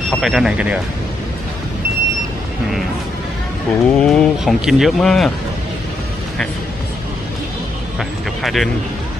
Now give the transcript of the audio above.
เข้าไปด้านในกันดีกว่า โอ้ของกินเยอะมาก ไปเดี๋ยวพาเดิน